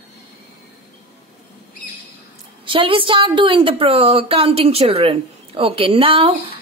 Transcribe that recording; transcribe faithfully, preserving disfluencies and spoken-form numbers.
Shall we start doing the pro counting, children? Okay, now.